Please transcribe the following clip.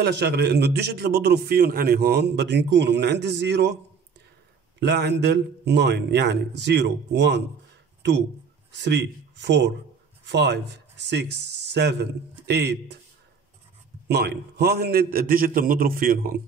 لشغلة انه ال digit اللي بضرب فيهم أنا هون بدهم يكونوا من عند ال zero لعند ال 9، يعني 0 1 2 3 4 5 6 7 8 9. ها هن ال digit اللي بنضرب فيهم هون.